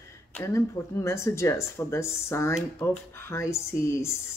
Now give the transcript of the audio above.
And important messages for the sign of Pisces.